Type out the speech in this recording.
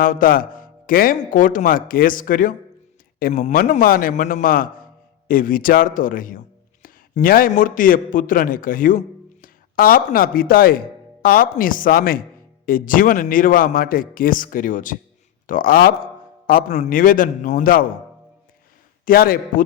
આવતા કેમ કોર્ટમાં કેસ કર્યો? એમ મનમાં ને મનમાં એ વિચારતો રહ્યો. ન્યાયમૂર્તિએ પુત્રને કહ્યું, આપના પિતાએ આપની સામે એ જીવન નિર્વાહ માટે કેસ કર્યો છે, તો આપ આપનું નિવેદન નોંધાવો. ત્યારે.